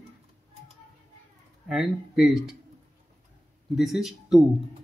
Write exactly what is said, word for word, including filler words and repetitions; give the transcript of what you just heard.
and paste. This is two.